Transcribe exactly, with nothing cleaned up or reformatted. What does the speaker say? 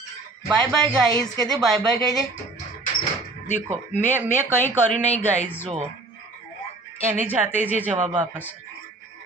Bye bye guys કહી દે, bye bye કહી દે. દેખો, મેં મેં કંઈ કર્યું નહીં ગાઈઝ. જુઓ, એની જાતે જે જવાબ આપે છે.